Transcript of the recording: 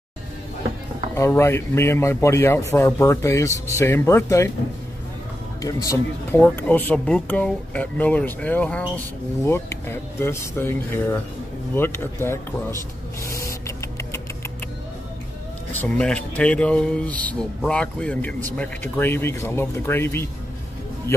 All right, me and my buddy out for our birthdays. Same birthday. Getting some pork ossobuco at Miller's Ale House. Look at this thing here. Look at that crust. Some mashed potatoes, a little broccoli. I'm getting some extra gravy because I love the gravy.